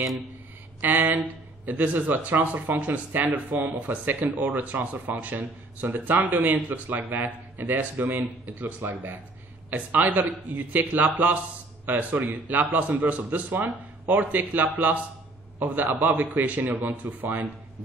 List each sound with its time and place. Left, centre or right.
0.7 s speech: right